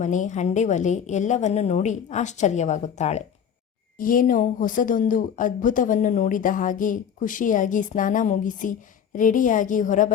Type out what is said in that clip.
ಮನೆ, ಹಂಡೆ ಒಲೆ ಎಲ್ಲವನ್ನು ನೋಡಿ ಆಶ್ಚರ್ಯವಾಗುತ್ತಾಳೆ. ಏನೋ ಹೊಸದೊಂದು ಅದ್ಭುತವನ್ನು ನೋಡಿದ ಹಾಗೆ ಖುಷಿಯಾಗಿ ಸ್ನಾನ ಮುಗಿಸಿ ರೆಡಿಯಾಗಿ ಹೊರ.